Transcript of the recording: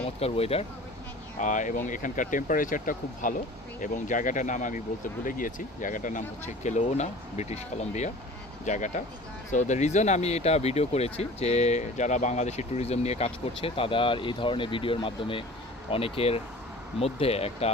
চমৎকার ওয়েদার এবং এখানকার টেম্পারেচারটা খুব ভালো। এবং জায়গাটার নাম আমি বলতে ভুলে গিয়েছি, জায়গাটার নাম হচ্ছে কেলোনা, ব্রিটিশ কলম্বিয়া জায়গাটা। So the reason আমি এটা ভিডিও করেছি যে যারা বাংলাদেশি ট্যুরিজম নিয়ে কাজ করছে তাদের এই ধরনের ভিডিওর মাধ্যমে অনেকের মধ্যে একটা